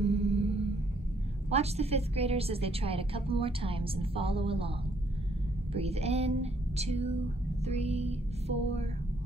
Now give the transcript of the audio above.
Watch the fifth graders as they try it a couple more times and follow along. Breathe in, 2, 3, 4.